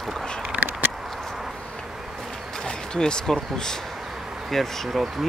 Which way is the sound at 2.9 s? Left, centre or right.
Left.